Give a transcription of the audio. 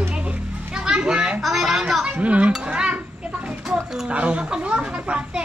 Boleh. Tarung. Kedua makan sate.